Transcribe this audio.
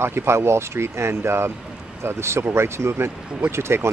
Occupy Wall Street and the civil rights movement. What's your take on